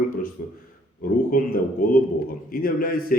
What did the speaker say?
Просто рухом навколо Бога. І являється.